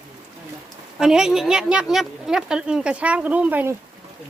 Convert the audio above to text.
อันนี้ให้ยับยับยับยับกระชามกระดุมไปนี่